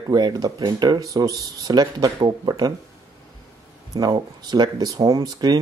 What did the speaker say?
To add the printer, so select the top button. Now select this home screen.